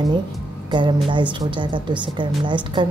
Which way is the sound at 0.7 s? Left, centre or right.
Centre.